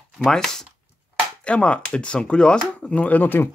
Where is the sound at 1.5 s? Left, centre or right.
Left.